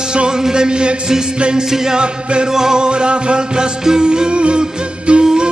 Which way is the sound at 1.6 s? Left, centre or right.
Centre.